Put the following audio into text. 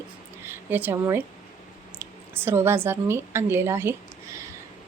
याच्यामुळे सर्व बाजार मी आणलेला आहे.